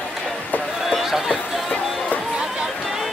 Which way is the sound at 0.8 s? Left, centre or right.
Centre.